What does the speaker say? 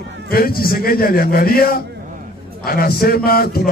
Felix Tshisekedi aliangalia, anasema tuna.